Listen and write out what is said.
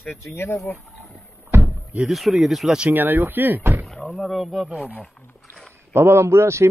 İşte çingene bu. Yedi sulu, yedi suda çingene yok ki. Onlar orada da olmaz. Baba ben buraya şey.